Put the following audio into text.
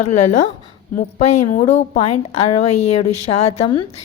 33.67%.